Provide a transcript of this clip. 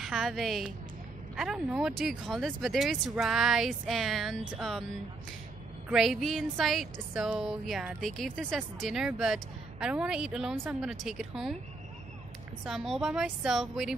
Have a, I don't know what do you call this, but there is rice and gravy inside. So yeah, they gave this as dinner, but I don't want to eat alone, so I'm gonna take it home. So I'm all by myself waiting.